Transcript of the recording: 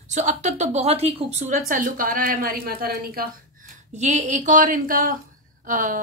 सो अब तक तो बहुत ही खूबसूरत सा लुक आ रहा है हमारी माता रानी का। ये एक और इनका।